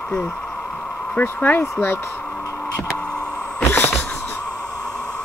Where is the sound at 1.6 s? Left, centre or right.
Left.